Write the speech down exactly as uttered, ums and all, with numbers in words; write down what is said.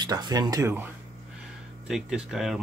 Stuff in too. Take this guy out of